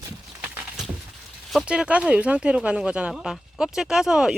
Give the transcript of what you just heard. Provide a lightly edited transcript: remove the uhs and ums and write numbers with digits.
껍질을 까서 이 상태로 가는 거잖아, 아빠. 껍질 까서.